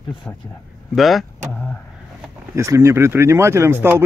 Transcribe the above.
Писателем. Да? Ага. Если бы не предпринимателем, стал бы.